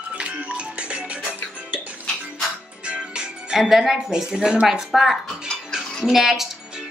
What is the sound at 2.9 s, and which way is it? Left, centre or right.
Speech, centre.